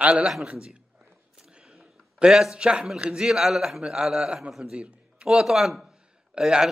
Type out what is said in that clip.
على لحم الخنزير، قياس شحم الخنزير على لحم الخنزير. هو طبعا يعني.